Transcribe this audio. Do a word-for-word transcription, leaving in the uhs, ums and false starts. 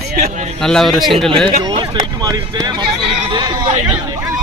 நல்ல ஒரு சிங்கிள்.